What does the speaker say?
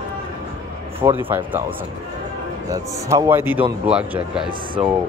45,000. That's how I did on blackjack, guys. So